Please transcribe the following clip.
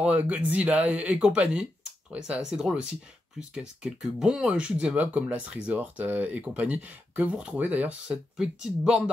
Godzilla et compagnie. Je trouvais ça assez drôle aussi, plus quelques bons shoot 'em up comme Last Resort et compagnie, que vous retrouvez d'ailleurs sur cette petite borne.